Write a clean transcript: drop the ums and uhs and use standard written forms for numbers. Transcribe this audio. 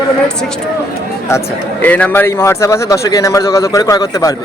7862। আচ্ছা, এই নাম্বার এই হোয়াটসঅ্যাপ আছে, দর্শক এই নাম্বার যোগাযোগ করে ক্রয় করতে পারবে।